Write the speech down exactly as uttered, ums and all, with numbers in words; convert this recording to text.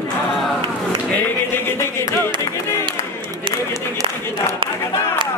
Tiki, tiki, tiki, tiki, tiki, tiki, tiki, tiki, ta, ta, ta.